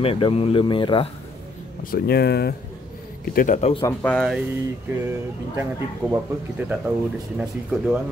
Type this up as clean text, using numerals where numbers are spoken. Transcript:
Map dah mula merah. Maksudnya kita tak tahu sampai ke Bintang nanti pukul berapa. Kita tak tahu destinasi ikut diorang.